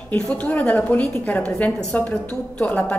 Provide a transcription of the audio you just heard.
Il futuro della politica rappresenta soprattutto la